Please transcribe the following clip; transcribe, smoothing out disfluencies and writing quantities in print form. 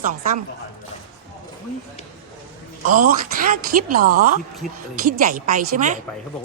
สองซ้ำอ๋อถ้าคิดเหรอ คิดคิดอะไร คิดใหญ่ไปใช่ไหม ใหญ่ไปเขาบอก